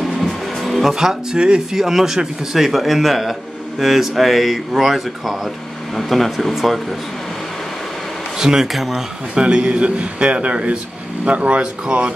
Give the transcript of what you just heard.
I've had to, if you, I'm not sure if you can see, but in there, there's a riser card. I don't know if it will focus. It's a new camera, I barely use it. Yeah, there it is. That riser card.